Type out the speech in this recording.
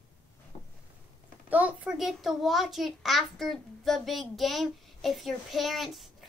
Don't forget to watch it after the big game if your parents